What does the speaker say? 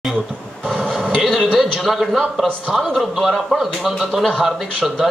હતું. એ જ રીતે જૂનાગઢના પ્રસ્થાન ગ્રુપ દ્વારા પણ દિવંગતોને હાર્દિક શ્રદ્ધા.